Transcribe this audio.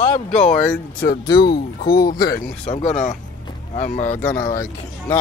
I'm going to do cool things. I'm gonna like not.